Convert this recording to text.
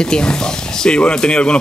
Tiempo. Sí, bueno, he tenido algunos